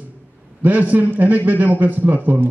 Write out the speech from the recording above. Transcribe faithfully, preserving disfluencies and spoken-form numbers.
Dersim Emek ve Demokrasi Platformu.